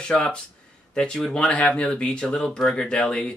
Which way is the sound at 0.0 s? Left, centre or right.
Centre.